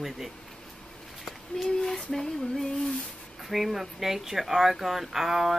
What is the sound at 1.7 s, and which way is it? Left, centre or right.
Female singing, centre.